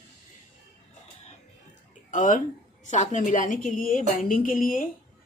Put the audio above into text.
और साथ में मिलाने के लिए, बाइंडिंग के लिए।